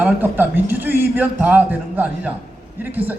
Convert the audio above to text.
말할 것 없다. 민주주의면 다 되는 거 아니냐. 이렇게 해서.